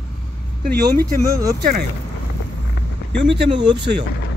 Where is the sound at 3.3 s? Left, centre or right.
Right.